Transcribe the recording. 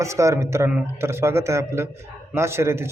नमस्कार मित्रांनो, तर स्वागत आहे आपलं नाथ शर्यतीच्या.